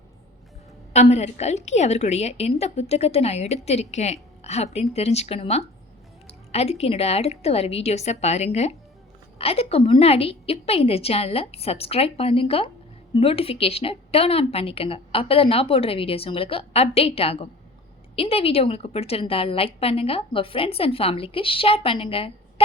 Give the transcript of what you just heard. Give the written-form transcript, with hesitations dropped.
அமரர் கல்கி அவர்களுடைய எந்த புத்தகத்தை நான் எடுத்திருக்கேன் அப்படின்னு தெரிஞ்சுக்கணுமா? அதுக்கு என்னோட அடுத்து வர வீடியோஸை பாருங்கள். அதுக்கு முன்னாடி இப்போ இந்த சேனலை சப்ஸ்கிரைப் பண்ணுங்க, நோட்டிஃபிகேஷனை டேர்ன் ஆன் பண்ணிக்கோங்க. அப்போ தான் நான் போடுற வீடியோஸ் உங்களுக்கு அப்டேட் ஆகும். இந்த வீடியோ உங்களுக்கு பிடிச்சிருந்தா லைக் பண்ணுங்கள், உங்கள் ஃப்ரெண்ட்ஸ் அண்ட் ஃபேமிலிக்கு ஷேர் பண்ணுங்கள்.